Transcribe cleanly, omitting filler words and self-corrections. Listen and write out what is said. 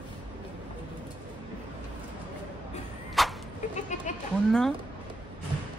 こんな？